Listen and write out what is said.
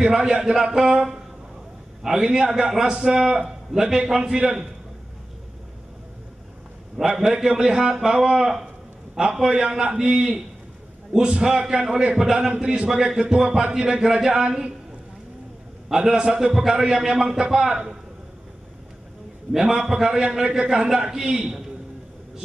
Rakyat jelata hari ini agak rasa lebih confident. Mereka melihat bahawa apa yang nak diusahakan oleh Perdana Menteri sebagai ketua parti dan kerajaan adalah satu perkara yang memang tepat. Memang perkara yang mereka kehendaki.